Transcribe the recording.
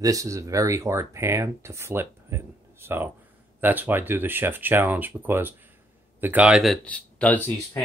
This is a very hard pan to flip in. So that's why I do the Chef Challenge, because the guy that does these pans.